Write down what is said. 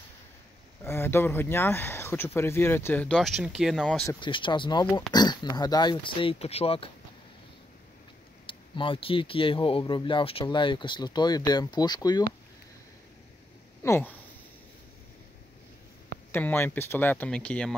Доброго дня. Хочу перевірити дощинки на осип кліща знову. Нагадаю, цей точок мав тільки я його обробляв щавлею кислотою, ДМ-пушкою. Ну, тим моїм пістолетом, який я мав.